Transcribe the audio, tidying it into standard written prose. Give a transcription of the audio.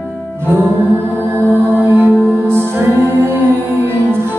Blow you strings.